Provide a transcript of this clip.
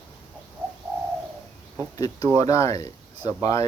พกติดตัวได้สบาย